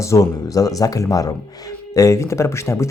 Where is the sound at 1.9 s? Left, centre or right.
Left.